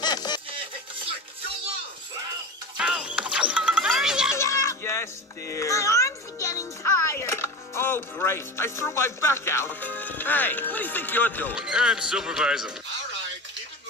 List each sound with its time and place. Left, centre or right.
0.0 s music: centre
2.8 s music: centre
4.4 s music: centre
11.5 s speech: centre